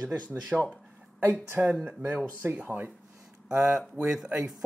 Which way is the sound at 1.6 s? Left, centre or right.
Right.